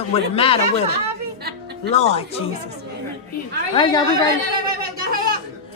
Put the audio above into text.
What the matter with it? Lord Jesus. All right, y'all, we ready? Wait, wait, wait, hurry up.